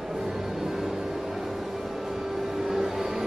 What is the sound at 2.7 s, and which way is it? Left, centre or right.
Music, centre.